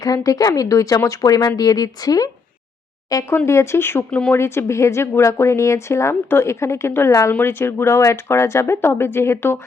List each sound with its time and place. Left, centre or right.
0.0 s speech: left
3.2 s speech: left